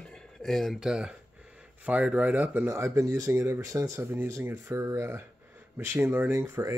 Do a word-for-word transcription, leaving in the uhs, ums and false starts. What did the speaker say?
And uh, fired right up, and I've been using it ever since. I've been using it for uh, machine learning, for